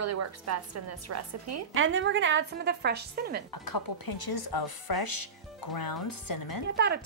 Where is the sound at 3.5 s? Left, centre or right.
Left.